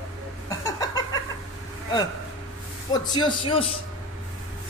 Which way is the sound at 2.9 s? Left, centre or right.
Centre.